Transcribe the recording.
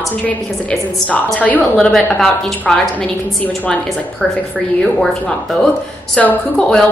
Concentrate because it is in stock. I'll tell you a little bit about each product and then you can see which one is like perfect for you or if you want both. So Cuca Oil